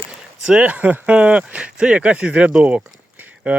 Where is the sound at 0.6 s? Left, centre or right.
Right.